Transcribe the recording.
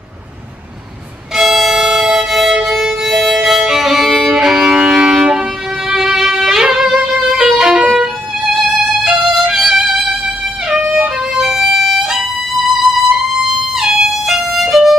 (no speech)